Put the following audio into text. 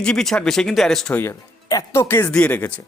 BGB ছাড়বে সে কিন্তু arrest হয়ে যাবে, এত কেস দিয়ে রেখেছে।